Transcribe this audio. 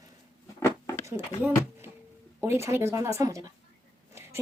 Şunu da koyayım. Oraya bir tane göz bandı alsam mı acaba?